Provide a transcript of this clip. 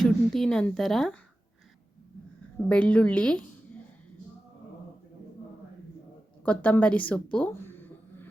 ಶುಂಠಿ ನಂತರ ಬೆಳ್ಳುಳ್ಳಿ, ಕೊತ್ತಂಬರಿ ಸೊಪ್ಪು.